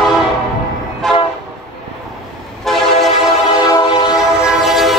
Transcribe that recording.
(no speech)